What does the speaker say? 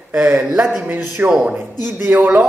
La dimensione ideologica.